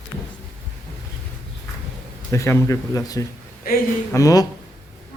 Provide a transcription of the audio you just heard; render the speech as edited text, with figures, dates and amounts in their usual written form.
দেখি আমাকে বলে আছি। এই যে। আম্মু।